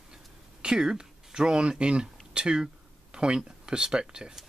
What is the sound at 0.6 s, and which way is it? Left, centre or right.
Speech, centre.